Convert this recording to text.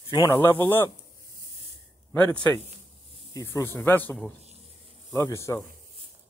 If you want to level up, meditate, eat fruits and vegetables, love yourself.